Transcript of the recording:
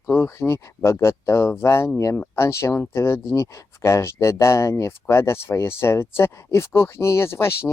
Kuchni, bo gotowaniem on się trudni. W każde danie wkłada swoje serce i w kuchni jest właśnie.